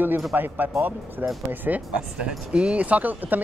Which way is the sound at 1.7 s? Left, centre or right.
Right.